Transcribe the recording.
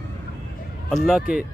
अल्लाह के।